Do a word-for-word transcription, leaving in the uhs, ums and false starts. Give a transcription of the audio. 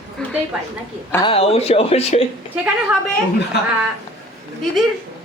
খুলতেই পারি নাকি? হ্যাঁ, অবশ্যই অবশ্যই। সেখানে হবে আহ, দিদির।